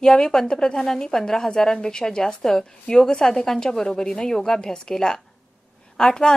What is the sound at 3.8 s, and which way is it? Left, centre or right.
A woman's voice, centre.